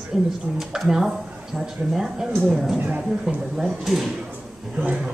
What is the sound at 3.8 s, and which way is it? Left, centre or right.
Speech, centre.